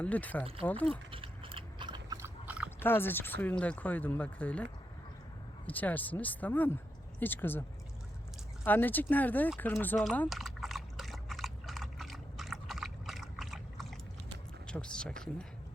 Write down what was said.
Lütfen. Oldu mu? Tazecik suyunu da koydum bak öyle. İçersiniz, tamam mı? İç kızım. Annecik nerede? Kırmızı olan. Çok sıcak yine.